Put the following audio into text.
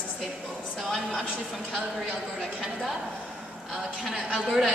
Sustainable. So I'm actually from Calgary, Alberta, Canada. Alberta.